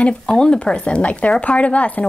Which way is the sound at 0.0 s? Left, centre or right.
Centre.